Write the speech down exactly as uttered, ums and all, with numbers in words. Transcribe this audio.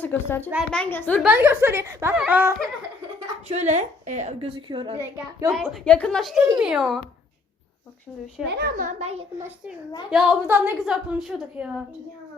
Göstereceğim. Ver ben göstereyim. Dur ben göstereyim. Ben, aa. Şöyle e, gözüküyor. Bir dakika. Yok, yakınlaştırmıyor. Bak şimdi bir şey Ver ama ben yakınlaştırırım ver. Ya buradan ne güzel konuşuyorduk ya. Ya.